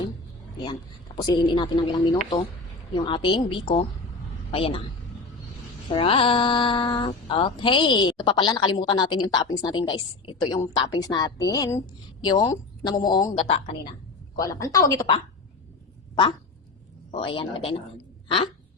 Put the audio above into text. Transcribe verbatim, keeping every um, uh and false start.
Ayan. Tapos iinin natin ng ilang minuto yung ating biko. Ayan na. Sarap! Okay. Ito pa pala, nakalimutan natin yung toppings natin, guys. Ito yung toppings natin. Yung namumuong gata kanina. Ko alam. Ang tawag ito pa? Pa? O, ayan. Lagay na. Ha?